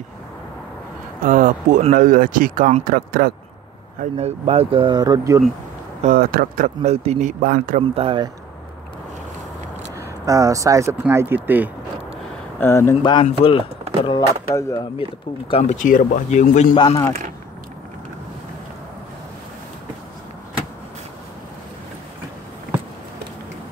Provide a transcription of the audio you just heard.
ពួកនៅជិះកង់ត្រុកត្រុកហើយនៅបើករថយន្តត្រុកត្រុកនៅទីនេះបានត្រឹមតែ40ថ្ងៃទៀតទេនឹងបានវិលត្រឡប់ទៅមាតុភូមិកម្ពុជារបស់យើងវិញបានហើយ។